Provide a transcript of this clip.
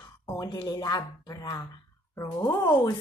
Ho delle labbra rose.